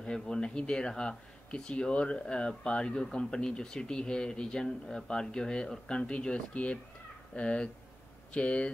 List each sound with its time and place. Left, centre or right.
0.0 s speech: centre